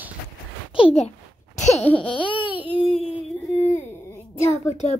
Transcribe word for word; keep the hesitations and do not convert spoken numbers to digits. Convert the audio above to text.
Hey there. Double, double.